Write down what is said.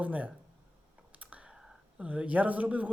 Я розробив.